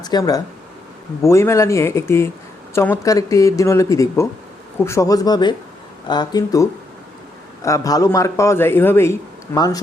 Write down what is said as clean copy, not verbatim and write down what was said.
আজকে আমরা বইমেলা নিয়ে একটি চমৎকার একটি দিনলিপি দেখব। খুব সহজভাবে কিন্তু ভালো মার্ক পাওয়া যায় এভাবেই মান।